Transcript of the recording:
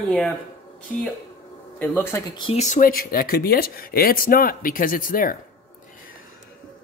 Amp key. It looks like a key switch. That could be it. It's not, because it's there.